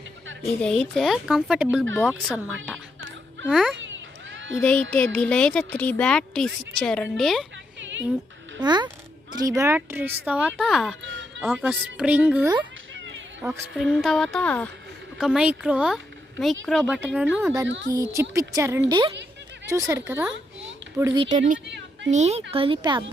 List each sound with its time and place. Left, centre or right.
0.6 s speech: centre
4.3 s a sound: right
4.6 s speech: centre
8.5 s speech: centre